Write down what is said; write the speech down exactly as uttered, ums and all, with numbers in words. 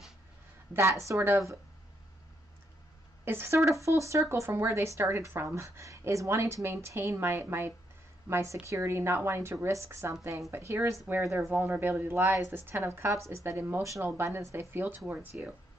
That sort of is sort of full circle from where they started from, is wanting to maintain my, my, my security, not wanting to risk something. But here's where their vulnerability lies. This Ten of Cups is that emotional abundance they feel towards you.